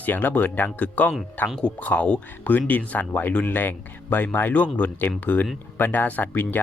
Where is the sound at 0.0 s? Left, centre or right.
Left.